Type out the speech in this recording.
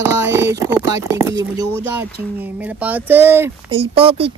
इसको काटने के लिए मुझे औजार चाहिए, मेरे पास है मेरी पॉकेट।